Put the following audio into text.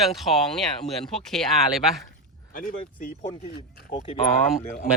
รื่องทองเนี่ยเหมือนพวก KR เลยปะ อันนี้เป็นสีพ่นที่โคเคบี อ๋อ เหมือน